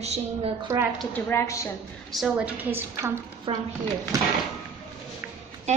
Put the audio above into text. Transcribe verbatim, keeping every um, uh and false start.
In the correct direction, so the tickets come from here.